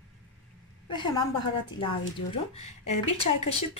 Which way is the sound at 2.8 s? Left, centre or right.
Left.